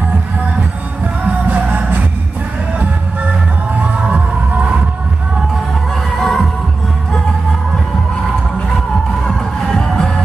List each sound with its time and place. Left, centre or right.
1.2 s music: right
4.0 s music: right
6.1 s heart sounds: centre
9.7 s music: centre